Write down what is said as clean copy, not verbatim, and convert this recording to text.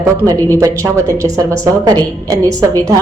नलिनी बच्छाव व त्यांचे सर्व सहकारी यांनी संविधान.